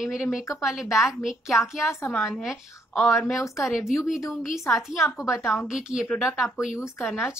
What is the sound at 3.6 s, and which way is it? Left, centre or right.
A woman's voice, centre.